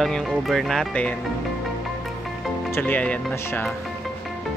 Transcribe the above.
Lang yung Uber natin. Actually, ayan na siya.